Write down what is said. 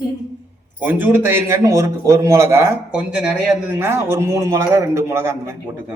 கொஞ்சோண்டு தயிருங்கன்னு ஒரு மிளகா, கொஞ்சம் நிறைய இருந்ததுன்னா ஒரு 3 மிளகா 2 மிளகா அந்த மாதிரி போட்டுக்கோங்க.